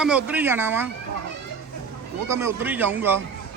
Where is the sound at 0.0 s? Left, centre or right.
Centre.